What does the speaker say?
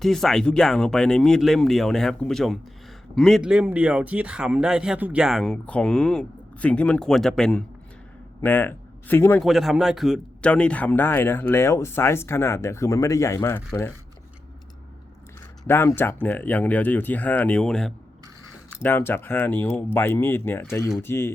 ที่ใส่ทุกอย่างลงไปในมีดเล่มเดียวนะครับคุณผู้ชม มีดเล่มเดียวที่ทำได้แทบทุกอย่างของสิ่งที่มันควรจะเป็น นะสิ่งที่มันควรจะทำได้คือเจ้านี่ทำได้นะแล้วไซส์ขนาดเนี่ยคือมันไม่ได้ใหญ่มากตัวเนี้ย ด้ามจับเนี่ยอย่างเดียวจะอยู่ที่ 5 นิ้วนะครับ ด้ามจับ 5 นิ้ว ใบมีดเนี่ยจะอยู่ที่